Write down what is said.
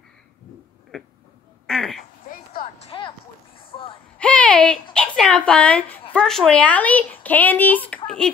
They thought camp would be fun. Hey, it's not fun. Virtual reality, candies.